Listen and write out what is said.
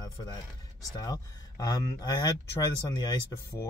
for that style. I had tried this on the ice before.